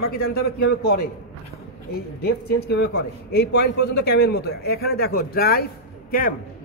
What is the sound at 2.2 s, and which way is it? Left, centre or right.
A man's voice, left.